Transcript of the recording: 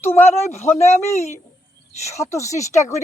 তোমার ওই ফোনে আমি শত চেষ্টা করি।